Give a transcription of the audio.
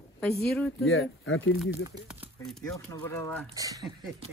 Позирует уже. Я от Ильгиза припев набрала.